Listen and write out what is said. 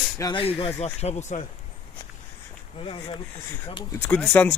Yeah, I know you guys like trouble, so I'm gonna go look for some trouble. It's good the sun's